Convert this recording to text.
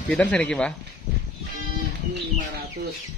Pinten sing niki, Mbah? Ini 500.